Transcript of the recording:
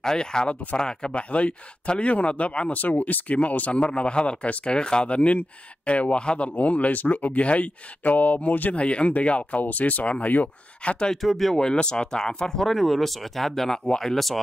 Ay xaaladdu faraha ka baxday. Taliyuhuna dabcan isagu iskii ma uusan marnaba hadalka iskaga qaadanin, ee waa hadal uun la isla ogyahay oo muujinaya in dagaalka uu sii soconhayo. Xataa Etoobiya way la socotaa Canfar, horena way la socotay, haddana waa ay la socotaa.